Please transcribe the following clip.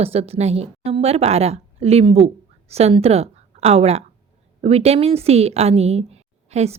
बसत नाही. नंबर 12, लिंबू, संत्र, आवळा. व्हिटॅमिन सी आणि.